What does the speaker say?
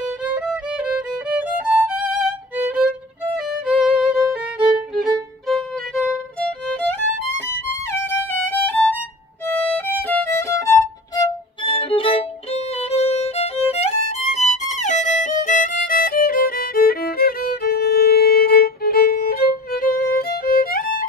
(no speech)